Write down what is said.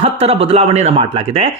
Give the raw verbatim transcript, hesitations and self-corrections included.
ಮಹತ್ತರ ಬದಲಾವಣೆಯನ್ನು ಮಾಡಲಾಗಿದೆ.